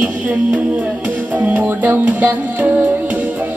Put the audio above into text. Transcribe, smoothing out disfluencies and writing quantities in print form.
Cơn mưa mùa đông đang tới.